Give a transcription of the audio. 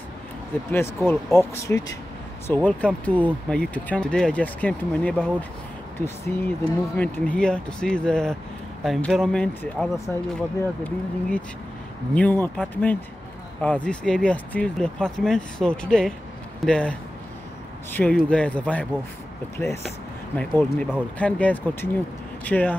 The place called Oak Street. So welcome to my YouTube channel. Today I just came to my neighborhood to see the movement in here, to see the environment, the other side over there, the building it, new apartment. This area still the apartment. So today, show you guys the vibe of the place, my old neighborhood. Can guys continue share?